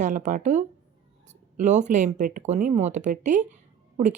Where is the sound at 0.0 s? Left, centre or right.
Right.